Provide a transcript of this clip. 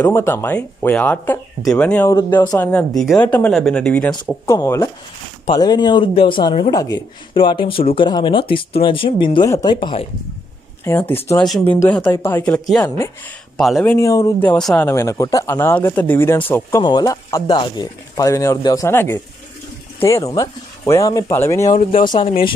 තේරුම තමයි ඔයාට දෙවැනි අවුරුද්ද අවසානයේ ඉඳන් දිගටම ලැබෙන ඩිවිඩන්ඩ්ස් ඔක්කොම වල පළවෙනි අවුරුද්ද අවසාන වෙනකොට අගය. ඒතර ඔයාට එහෙම සුළු කරාම එනවා 33.075යි. එහෙනම් 33.075 කියලා කියන්නේ පළවෙනි අවුරුද්ද අවසාන වෙනකොට අනාගත ඩිවිඩන්ඩ්ස් ඔක්කොම වල අද අගය. පළවෙනි අවුරුද්ද අවසාන අගය. තේරුම ඔයා මේ පළවෙනි අවුරුද්ද අවසානයේ මේ